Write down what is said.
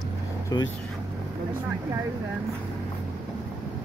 So it's They might go then.